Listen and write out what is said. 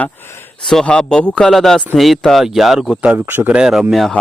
So ಆ ಬಹುಕಾಲದ ಸ್ನೇಹಿತ ಯಾರು ಗೊತ್ತಾ ವೀಕ್ಷಕರೇ? ರಮ್ಯಾ.